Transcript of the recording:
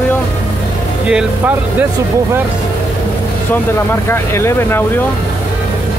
Y el par de subwoofers son de la marca Eleven Audio.